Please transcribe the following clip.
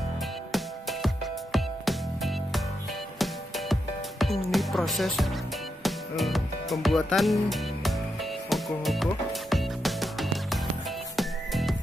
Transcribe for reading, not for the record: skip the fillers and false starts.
Ini proses pembuatan ogoh-ogoh.